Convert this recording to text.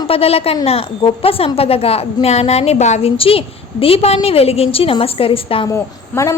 సంపదల కన్నా గొప్ప సంపదగా జ్ఞానాన్ని భావించి దీపాన్ని వెలిగించి నమస్కరిస్తాము. మనం.